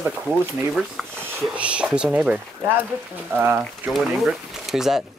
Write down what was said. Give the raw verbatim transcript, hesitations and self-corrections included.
The coolest neighbors. Shh, who's our neighbor? Uh, Joe and Ingrid. Who's that?